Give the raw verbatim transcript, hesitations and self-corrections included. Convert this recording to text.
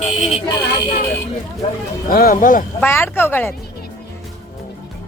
हा बोला. बाय, अडकव गळ्यात.